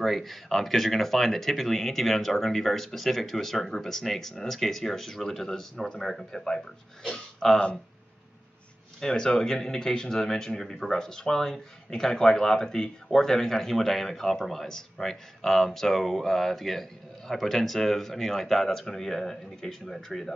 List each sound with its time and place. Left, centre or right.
0.0 s speech: centre
9.0 s speech: centre